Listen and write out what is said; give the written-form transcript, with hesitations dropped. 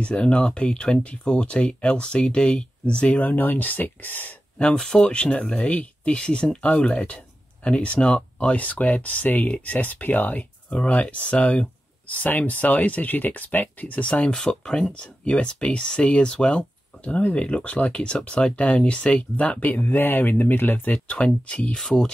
Is an RP2040 LCD 096. Now, unfortunately, this isn't OLED and it's not I2C, it's SPI. All right, so same size as you'd expect. It's the same footprint, USB-C as well. I don't know if it looks like it's upside down. You see that bit there in the middle of the 2040